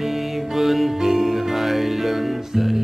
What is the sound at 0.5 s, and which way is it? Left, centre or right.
Music, centre.